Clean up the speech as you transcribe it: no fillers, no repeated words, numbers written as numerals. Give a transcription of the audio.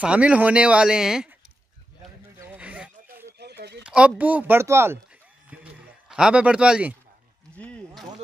शामिल होने वाले हैं अब्बू बर्तवाल। हाँ भाई बर्तवाल जी।